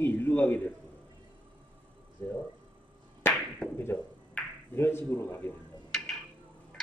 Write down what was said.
일로 가게 될 거예요. 그죠? 그죠? 이런 식으로 가게 된다고.